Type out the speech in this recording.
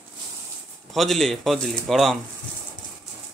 ফজলি ফজলি বড় আম।